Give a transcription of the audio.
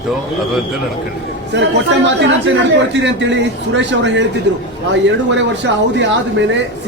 ಅದರಂತೆ ನಡ್ಕೊಂಡಿದ್ದೀವಿ. ಸರ್, ಕೊಟ್ಟ ಮಾತಿನಂತೆ ನಡ್ಕೊಳ್ತೀರಿ ಅಂತೇಳಿ ಸುರೇಶ್ ಅವರು ಹೇಳ್ತಿದ್ರು. ಆ 2.5 ವರ್ಷ ಅವಧಿ ಆದ್ಮೇಲೆ.